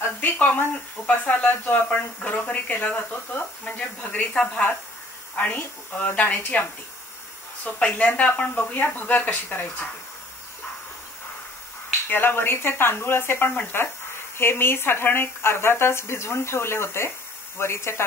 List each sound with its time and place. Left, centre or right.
0.0 s speech: left
7.8 s speech: left
12.1 s speech: left